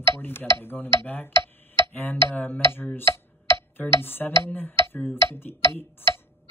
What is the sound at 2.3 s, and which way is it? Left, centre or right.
Speech, left.